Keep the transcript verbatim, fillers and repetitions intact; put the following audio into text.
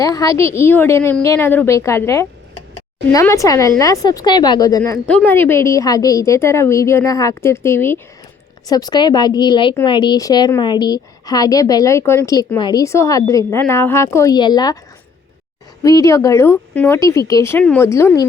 ಹಾಗೆ ಈ ವಿಡಿಯೋ ನಿಮಗೇನಾದರೂ ಬೇಕಾದರೆ ನಮ್ಮ ಚಾನಲ್ನ ಸಬ್ಸ್ಕ್ರೈಬ್ ಆಗೋದನ್ನಂತೂ ಮರಿಬೇಡಿ. ಹಾಗೆ ಇದೇ ಥರ ವೀಡಿಯೋನ ಹಾಕ್ತಿರ್ತೀವಿ. ಸಬ್ಸ್ಕ್ರೈಬ್ ಆಗಿ, ಲೈಕ್ ಮಾಡಿ, ಶೇರ್ ಮಾಡಿ, ಹಾಗೆ bell icon click ಮಾಡಿ. ಸೊ ಅದರಿಂದ ನಾವು ಹಾಕೋ ಎಲ್ಲ ವೀಡಿಯೋಗಳು ನೋಟಿಫಿಕೇಷನ್ ಮೊದಲು ನಿಮ್ಮ.